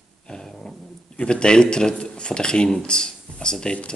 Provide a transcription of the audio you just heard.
Über die Eltern der Kinder. Also dort.